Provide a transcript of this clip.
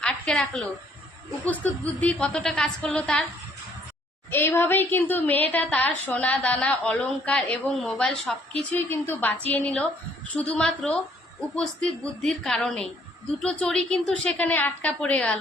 আটকে রাখলো। উপস্থিত বুদ্ধি কতটা কাজ করলো তার। এইভাবেই কিন্তু মেয়েটা তার সোনা দানা, অলংকার এবং মোবাইল সব কিছুই কিন্তু বাঁচিয়ে নিল শুধুমাত্র উপস্থিত বুদ্ধির কারণেই। দুটো চোরই কিন্তু সেখানে আটকা পড়ে গেল।